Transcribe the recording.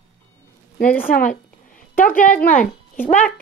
No, this sound like Dr. Eggman! He's back!